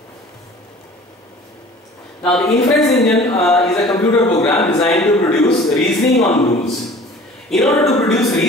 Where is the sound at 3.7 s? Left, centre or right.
Centre.